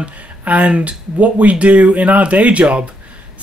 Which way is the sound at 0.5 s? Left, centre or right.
Right.